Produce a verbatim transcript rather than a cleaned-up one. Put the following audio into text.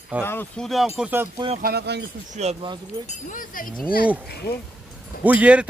Ya'ni suvni ham ko'rsatib qo'ying, qanaqangi suv tushyapti, Mansurbek. Bu bu yer.